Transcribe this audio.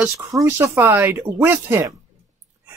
Crucified with him.